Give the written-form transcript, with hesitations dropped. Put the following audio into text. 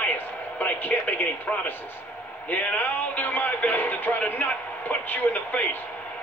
But I can't make any promises. Yeah, and I'll do my best to try to not punch you in the face.